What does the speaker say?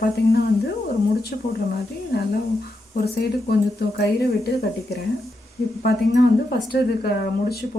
பார்த்திங்கன்னா வந்து ஒரு முடிச்சு போடுற மாதிரி நல்லா ஒரு சைடு கொஞ்சம் கயிறை விட்டு கட்டிக்கிறேன். இப்போ பார்த்திங்கன்னா வந்து ஃபஸ்ட்டு இதுக்கு முடிச்சு.